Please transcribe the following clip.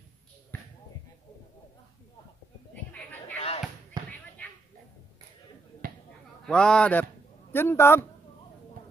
Quá đẹp. 9-8.